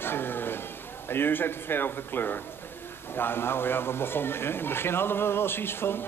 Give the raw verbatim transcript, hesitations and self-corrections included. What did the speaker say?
En jullie zijn tevreden over de kleur? Ja, nou ja, we begonnen, in het begin hadden we wel zoiets van...